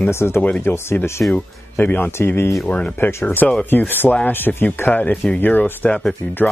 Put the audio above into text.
And this is the way that you'll see the shoe maybe on TV or in a picture. So if you slash, if you cut, if you Eurostep, if you drop